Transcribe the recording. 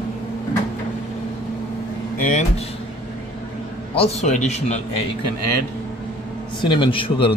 And also additional, you can add cinnamon sugar.